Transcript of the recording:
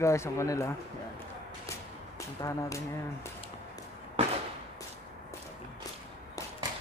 Guys, ang kanila. Yan. Puntahan natin ngayon.